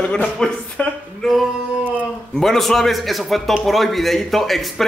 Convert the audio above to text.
¿Alguna apuesta? No. Bueno, suaves, eso fue todo por hoy. Videíto express.